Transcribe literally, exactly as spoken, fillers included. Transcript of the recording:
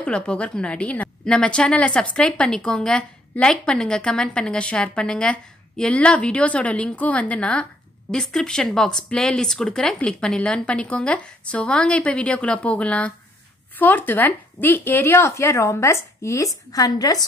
வீடியோக்குள்ள போகிறதுக்கு முன்னாடி நம்ம சேனலை சப்ஸ்கிரைப் பண்ணிக்கோங்க, லைக் பண்ணுங்க, கமெண்ட் பண்ணுங்க, ஷேர் பண்ணுங்க. எல்லா வீடியோஸோட லிங்க்கும் வந்து நான் description box playlist கொடுக்குறேன், கிளிக் பண்ணி லேர்ன் பண்ணிக்கோங்க. ஸோ வாங்க இப்போ வீடியோக்குள்ள போகலாம். Fourth one, the area of a rhombus is hundred.